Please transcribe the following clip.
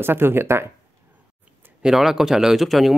Sát thương hiện tại. Thì đó là câu trả lời giúp cho những.